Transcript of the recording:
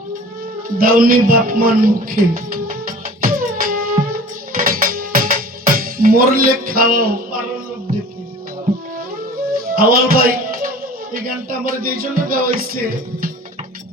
দাউনি বাপমার মুখে, মরলে খাওয়াও পারো লোক দেখে। আওয়াল ভাই এই গানটা আমার এই জন্য গাওয়াইছে।